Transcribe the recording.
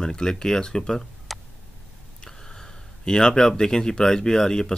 मैंने क्लिक किया इसके ऊपर। यहाँ पे आप देखें इसकी प्राइस भी आ रही है।